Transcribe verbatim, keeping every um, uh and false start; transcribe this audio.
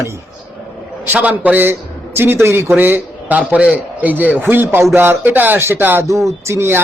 সাবান করে, চিনি তৈরি করে, তারপরে এই যে হুইল পাউডার, এটা সেটা, দুধ, চিনি।